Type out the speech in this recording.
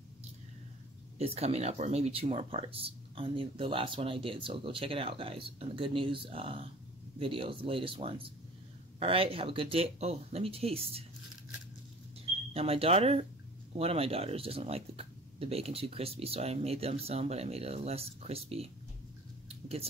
is coming up, or maybe two more parts on the last one I did. So go check it out, guys, on the good news videos, the latest ones. All right, have a good day. Oh, let me taste. Now my daughter, one of my daughters doesn't like the bacon too crispy, so I made them some, but I made it less crispy. Get